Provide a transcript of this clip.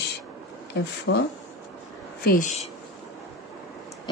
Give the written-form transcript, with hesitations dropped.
F for fish.